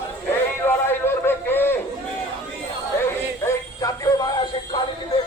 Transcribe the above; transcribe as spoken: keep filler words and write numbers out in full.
এই লড়াই লড়বে কে? এই এই জাতীয় শিক্ষানীতিতে।